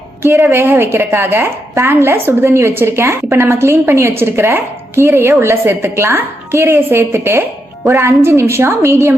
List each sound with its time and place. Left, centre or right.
0.2 s a woman's voice: right